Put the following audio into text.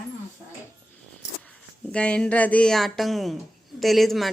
Grinder అది ఆడటం తెలియదు.